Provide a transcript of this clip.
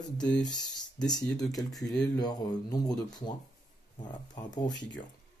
D'essayer de calculer leur nombre de points, voilà, par rapport aux figures.